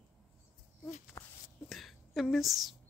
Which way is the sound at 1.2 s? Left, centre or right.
Left.